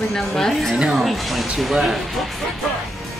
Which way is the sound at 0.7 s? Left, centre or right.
Centre.